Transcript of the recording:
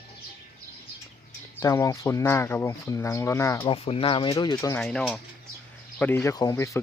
ตั้งบังฝุ่นหน้ากับบังฝุ่นหลังล้อหน้าบังฝุ่นหน้าไม่รู้อยู่ตรงไหนเนาะ พอดีเจ้าของไปฝึก